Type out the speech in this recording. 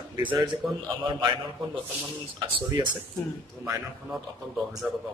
ডিজায়াৰ যিখন আমাৰ মাইনৰখন বৰ্তমান চলি আছে, তো মাইনৰখনত অকল 10,000 টকা।